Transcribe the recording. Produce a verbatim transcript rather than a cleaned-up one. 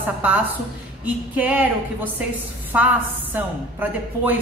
A passo e quero que vocês façam para depois.